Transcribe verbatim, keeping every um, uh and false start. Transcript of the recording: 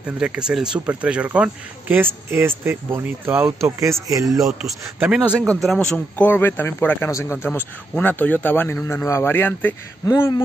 Tendría que ser el Super Treasure Hunt, que es este bonito auto que es el Lotus. También nos encontramos un Corvette, también por acá nos encontramos una Toyota Van en una nueva variante. Muy, muy